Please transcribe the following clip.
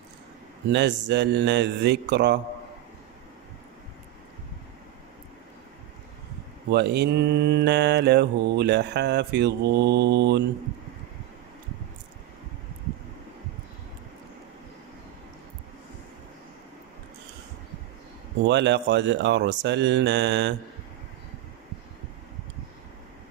نزلنا الذكر وإنا له لحافظون. ولقد أرسلنا.